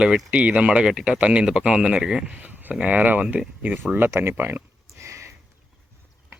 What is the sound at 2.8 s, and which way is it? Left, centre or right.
Speech, right.